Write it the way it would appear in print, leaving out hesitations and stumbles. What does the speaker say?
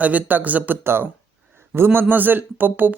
А відтак запитав: "Ви, мадмазель Попов,